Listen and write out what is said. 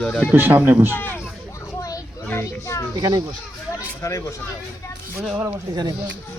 একটু সামনে বসে। এখানেই বসে। এখানেই বসে।